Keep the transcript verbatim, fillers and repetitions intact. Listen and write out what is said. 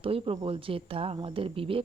এতই প্রবল যে তা আমাদের বিবেক।